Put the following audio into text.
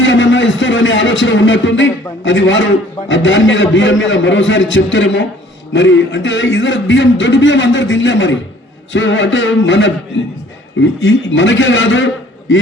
ఏమన్నా ఇస్తారనే ఆలోచన ఉన్నట్టుంది. అది వారు దాని మీద బియ్యం మీద మరోసారి చెప్తారేమో మరి. అంటే ఇద్దరు బియ్యం దొడ్డు బియ్యం అందరు తినలే మరి. సో అంటే మనకే కాదు, ఈ